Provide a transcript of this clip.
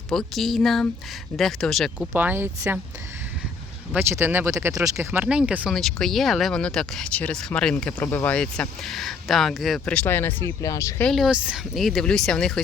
Спокійна, дехто вже купається. Бачите, небо таке трошки хмарненьке, сонечко є, але воно так через хмаринки пробивається. Так, прийшла я на свій пляж Хеліос і дивлюся, в них ось.